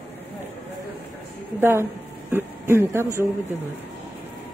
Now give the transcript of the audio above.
Да, там жил водяной.